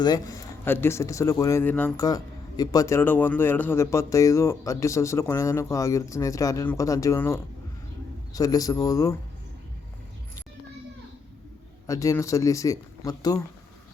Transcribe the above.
ಅರ್ಜಿ ಸಲ್ಲಿಸಲು ಕೊನೆಯ ದಿನಾಂಕ 22-1-2025 ಅರ್ಜಿ ಸಲ್ಲಿಸಲು ಕೊನೆಯ ದಿನಾಂಕ ಆಗಿರುತ್ತೆ ಸ್ನೇಹಿತರೆ. ಆನ್ಲೈನ್ ಮುಖಾಂತರ ಅರ್ಜಿಗಳನ್ನು ಸಲ್ಲಿಸಬಹುದು. ಅರ್ಜಿಯನ್ನು ಸಲ್ಲಿಸಿ ಮತ್ತು.